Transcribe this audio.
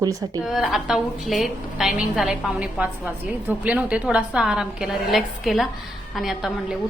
स्कूलसाठी. तर आता उठले, टायमिंग झालाय 4:45 वाजले. झोपले नव्हते, थोडासा आराम केला, रिलॅक्स केला आणि आता म्हणले.